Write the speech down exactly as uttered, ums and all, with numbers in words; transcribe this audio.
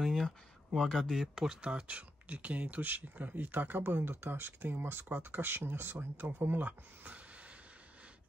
Ganha o H D portátil de quinhentos gigas. E tá acabando, tá? Acho que tem umas quatro caixinhas só, então vamos lá.